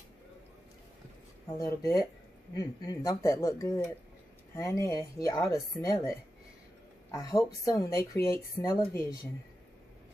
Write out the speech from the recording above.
A little bit. Don't that look good? Honey, you ought to smell it. I hope soon they create smell-o-vision.